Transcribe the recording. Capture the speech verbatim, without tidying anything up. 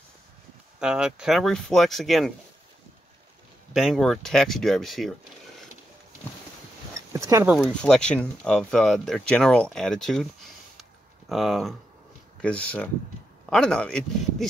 Uh, kind of reflects, again, Bangor taxi drivers here. It's kind of a reflection of uh, their general attitude. Because, uh, uh, I don't know, it, these